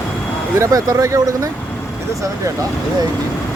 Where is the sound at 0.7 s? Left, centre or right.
Right.